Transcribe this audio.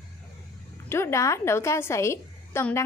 Trước đó, nữ ca sĩ từng đăng.